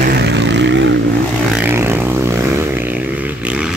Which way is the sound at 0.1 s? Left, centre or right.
Right.